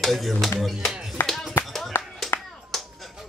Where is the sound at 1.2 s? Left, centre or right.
Left.